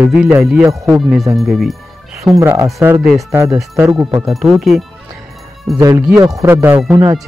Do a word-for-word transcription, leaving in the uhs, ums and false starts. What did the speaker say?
لالیه خوب مې زنګوي، څومره اثر دی ستا د سترګو په کتو کې. زړګیه خوره داغونه.